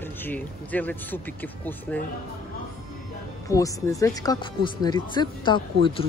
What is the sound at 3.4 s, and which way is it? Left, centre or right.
Speech, centre.